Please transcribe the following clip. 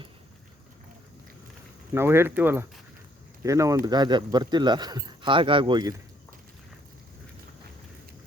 ನಾವು ಹೇಳ್ತೀವಲ್ಲ, ಏನೋ ಒಂದು ಗಾದೆ, ಅದು ಬರ್ತಿಲ್ಲ, ಹಾಗಾಗಿ ಹೋಗಿದೆ.